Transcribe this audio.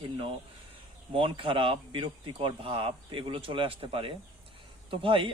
মন খারাপ, বিরক্তিকর ভাব এগুলো চলে আসতে পারে। তো ভাই,